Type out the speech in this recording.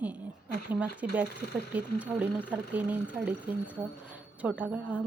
पाठीमागची बॅकची पट्टी तुमच्या आवडीनुसार 3 इंच, 2.5 इंच, छोटा गळा.